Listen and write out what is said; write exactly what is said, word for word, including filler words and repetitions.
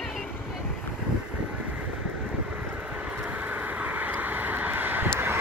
(no speech)